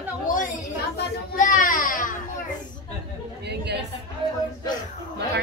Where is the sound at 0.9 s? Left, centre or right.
Left.